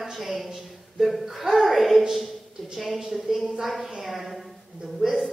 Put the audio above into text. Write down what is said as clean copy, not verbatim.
change, the courage to change the things I can, and the wisdom.